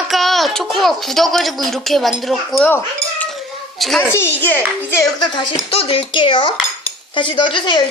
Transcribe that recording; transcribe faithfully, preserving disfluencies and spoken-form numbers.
아까 초코가 굳어가지고 이렇게 만들었고요. 지금 다시 이게 이제 여기다 다시 또 넣을게요. 다시 넣어주세요.